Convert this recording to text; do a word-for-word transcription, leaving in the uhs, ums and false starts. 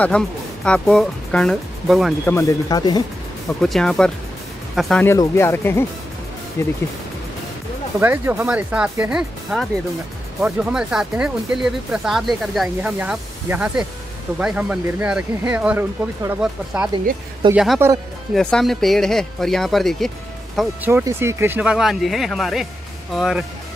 हम आपको कर्ण भगवान जी का मंदिर दिखाते हैं और कुछ यहाँ पर स्थानीय लोग भी आ रखे हैं, ये देखिए। तो गाइस जो हमारे साथ के हैं, हाँ दे दूंगा, और जो हमारे साथ के हैं उनके लिए भी प्रसाद लेकर जाएंगे हम यहाँ यहाँ से। तो भाई हम मंदिर में आ रखे हैं और उनको भी थोड़ा बहुत प्रसाद देंगे। तो यहाँ पर सामने पेड़ है और यहाँ पर देखिए तो छोटी सी कृष्ण भगवान जी हैं हमारे और।